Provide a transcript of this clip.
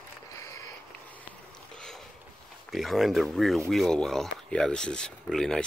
Behind the rear wheel well, yeah, this is really nice.